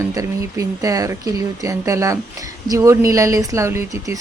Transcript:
नंतर मी ही पिन तयार केली होती आणि त्याला जी ओढणीला लेस लावली होती ती.